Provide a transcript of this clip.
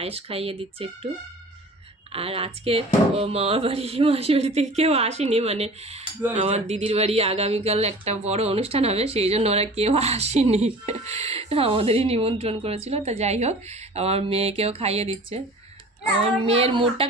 পায়েস খাইয়ে দিচ্ছে একটু। আর আজকে ও মামার বাড়ি মাসির বাড়ি থেকে কেউ আসেনি, মানে আমার দিদির বাড়ি আগামীকাল একটা বড় অনুষ্ঠান হবে, সেই জন্য ওরা কেউ আসেনি, আমাদেরই নিমন্ত্রণ করেছিল। তা যাই হোক, আমার মেয়েকেও খাইয়ে দিচ্ছে। আমার মেয়ের মুডটা।